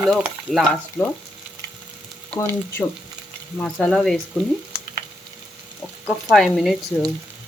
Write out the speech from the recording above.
లాస్ట్లో కొంచెం మసాలా వేసుకుని ఒక్క 5 మినిట్స్.